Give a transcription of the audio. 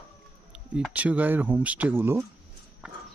ইচ্ছে গায়ের হোমস্টেগুলো।